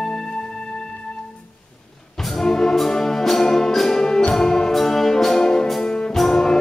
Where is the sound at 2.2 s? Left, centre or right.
Centre.